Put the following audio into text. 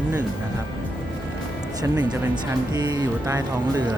1นะครับ ชั้น 1 จะเป็นชั้นที่อยู่ใต้ท้องเรือ